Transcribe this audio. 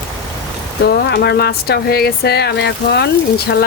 তো আমার মাছটা হয়ে গেছে, আমি এখন ইনশাল্লাহ।